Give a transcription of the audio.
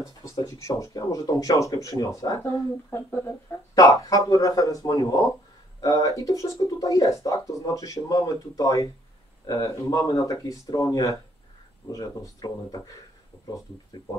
W postaci książki. A może tą książkę przyniosę. To Hardware Reference? Tak, Hardware Reference Manual. I to wszystko tutaj jest, tak? To znaczy się mamy tutaj, mamy na takiej stronie, może ja tą stronę tak po prostu tutaj.